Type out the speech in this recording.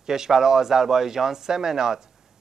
کشور آذربایجان 3 منات.